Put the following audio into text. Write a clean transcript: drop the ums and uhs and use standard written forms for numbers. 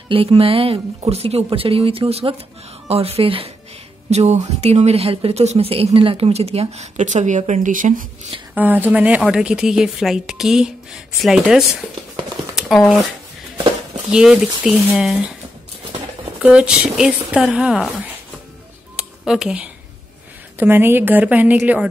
Like मैं कुर्सी के ऊपर चढ़ी हुई थी उस वक्त और फिर जो तीनों मेरे हेल्प करे थे उसमें से एक ने ला के मुझे दिया। तो it's a weird condition. तो मैंने ऑर्डर की थी ये फ्लाइट की स्लाइडर्स और ये दिखती हैं कुछ इस तरह। ओके, तो मैंने ये घर पहनने के लिए ऑर्डर।